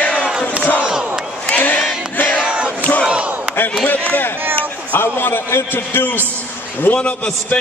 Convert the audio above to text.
Control. End mayoral control. And with that, I want to introduce one of the state.